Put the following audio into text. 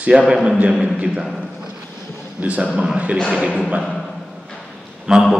Siapa yang menjamin kita di saat mengakhiri kehidupan mampu